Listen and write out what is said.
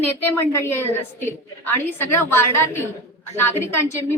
नेते मंडळी असतील आणि सगळ्या वार्डातील नागरिकांचे मी.